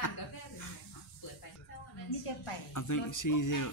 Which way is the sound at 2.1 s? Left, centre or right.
Left.